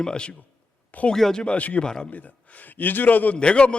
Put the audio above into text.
마시고 포기하지 마시기 바랍니다. 이제라도 내가.